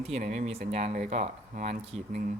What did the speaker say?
ที่ไหนไม่มีสัญญาณเลยก็ประมาณขีดหนึ่ง